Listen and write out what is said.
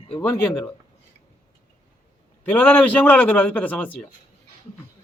ఎవ్వరికి ఏం తెలియదు. తెలియదనే విషయం కూడా వాళ్ళకి తెలియదు. అది పెద్ద సమస్య.